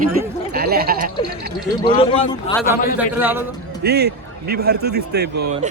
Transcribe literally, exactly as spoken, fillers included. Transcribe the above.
आज आम्ही जत्रेला आलो. ए, मी बाहेरच दिसतंय पण.